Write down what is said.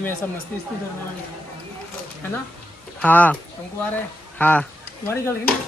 में सब मस्ती वस्ती करने में, है ना? हाँ। तुमको आ रहे हैं? हाँ। तुम्हारी गर्लफ्रेंड।